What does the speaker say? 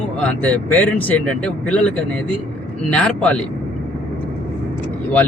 అంతే పేరెంట్స్ ఏంటంటే పిల్లలకి అనేది నేర్పాలి. వాళ్ళు.